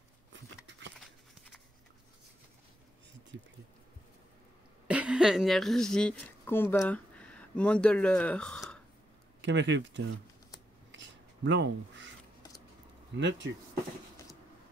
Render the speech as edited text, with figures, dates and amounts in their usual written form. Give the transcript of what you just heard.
S'il te plaît. Énergie, combat, Mandoleur. Camérupt. Blanche. Nature.